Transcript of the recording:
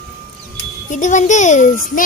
இது வந்து.